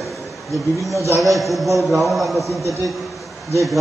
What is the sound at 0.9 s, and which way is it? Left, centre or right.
Speech, right.